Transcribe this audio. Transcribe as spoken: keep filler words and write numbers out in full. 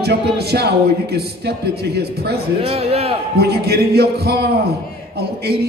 Jump in the shower, you can step into his presence. Yeah, yeah. When you get in your car on eighty.